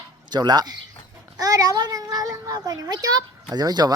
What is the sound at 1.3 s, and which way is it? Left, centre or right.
A child's voice, right.